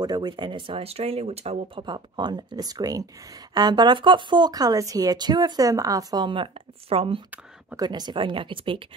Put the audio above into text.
Order with NSI Australia, which I will pop up on the screen. But I've got four colours here. Two of them are from, my goodness, if only I could speak.